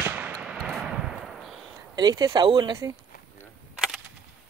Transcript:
Le diste a uno, sí.